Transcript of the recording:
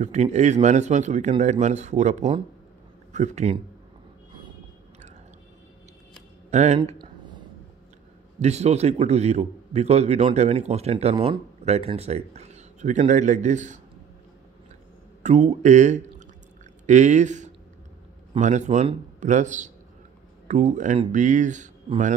15, a is minus 1, so we can write minus 4 upon 15. And this is also equal to 0 because we don't have any constant term on right hand side. So we can write like this: 2a, a is minus 1 plus 2 and b is minus.